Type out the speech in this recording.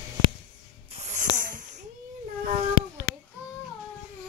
Sandrina, wake up!